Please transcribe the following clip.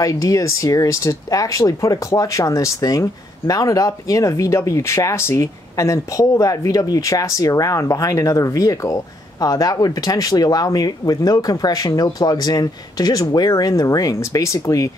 Ideas here is to actually put a clutch on this thing, mount it up in a VW chassis, and then pull that VW chassis around behind another vehicle. That would potentially allow me, with no compression, no plugs in, to just wear in the rings. Basically